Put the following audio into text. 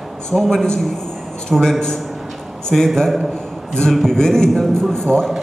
So many students say that this will be very helpful for